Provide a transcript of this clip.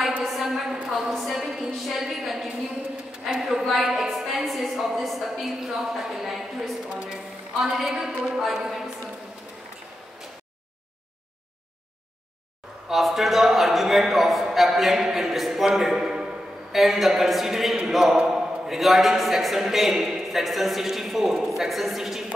December 2017 shall be continued and provide expenses of this appeal from appellant to respondent. Honorable Court, argument is completed. After the argument of appellant and respondent and the considering law regarding Section 10, Section 64, Section 65.